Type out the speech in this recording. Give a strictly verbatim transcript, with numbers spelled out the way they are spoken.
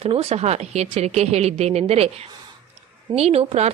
ಸಹ ಎಚ್ಚರಿಕೆ ಹೇಳಿದ್ದೇನೆಂದರೆ, ನೀನು ಪ್ರಾರ್ಥನೆ.